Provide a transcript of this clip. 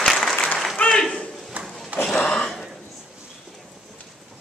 Peace!